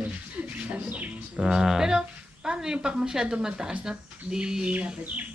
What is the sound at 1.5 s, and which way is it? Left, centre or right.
A woman's voice, centre.